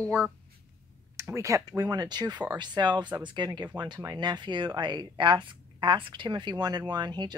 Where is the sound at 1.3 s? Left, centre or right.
Right.